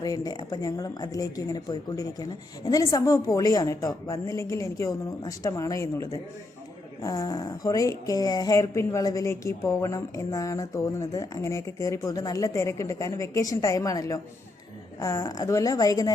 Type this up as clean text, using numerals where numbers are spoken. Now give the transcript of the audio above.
പറയുന്നുണ്ട്. അപ്പം ഞങ്ങളും അതിലേക്ക് ഇങ്ങനെ പോയിക്കൊണ്ടിരിക്കുകയാണ്. എന്തായാലും സംഭവം പൊളിയാണ് കേട്ടോ. വന്നില്ലെങ്കിൽ എനിക്ക് തോന്നുന്നു നഷ്ടമാണ് എന്നുള്ളത്. ഹൊറേ ഹെയർ പിൻ വളവിലേക്ക് പോകണം എന്നാണ് തോന്നുന്നത്. അങ്ങനെയൊക്കെ കയറി പോകുന്നുണ്ട്. നല്ല തിരക്കുണ്ട്, കാരണം വെക്കേഷൻ ടൈമാണല്ലോ. അതുപോലെ വൈകുന്നേരം.